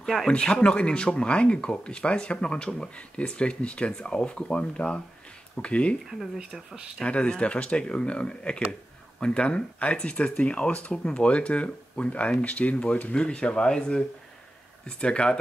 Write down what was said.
Ja, und ich habe noch in den Schuppen reingeguckt. Ich weiß, ich habe noch einen Schuppen. Der ist vielleicht nicht ganz aufgeräumt da. Okay. Hat er sich da versteckt? Hat er sich da versteckt, irgendeine Ecke. Und dann, als ich das Ding ausdrucken wollte und allen gestehen wollte, möglicherweise ist der Kater